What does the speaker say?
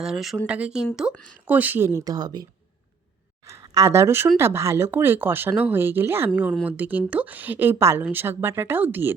আদা রসুনটাকে কিন্তু কষিয়ে নিতে হবে। আদা রসুনটা ভালো করে কষানো হয়ে গেলে আমি ওর মধ্যে কিন্তু এই পালং শাক বাটাটাও দিয়ে।